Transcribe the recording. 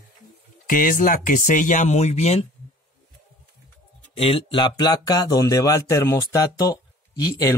que es la que sella muy bien la placa donde va el termostato y el